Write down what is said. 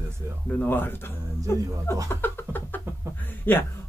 ですよ。ルノワールと。ジェニファーと。いや。